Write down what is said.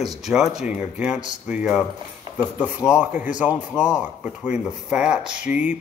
Is judging against the flock, his own flock, between the fat sheep.